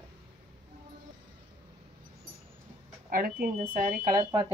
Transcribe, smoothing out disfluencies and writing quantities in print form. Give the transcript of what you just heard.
அடுத்து இந்த சாரீ கலர்.